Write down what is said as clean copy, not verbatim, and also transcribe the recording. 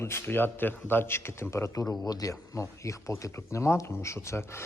Будуть стояти датчики температури води. Ну, їх поки тут нема, тому що це.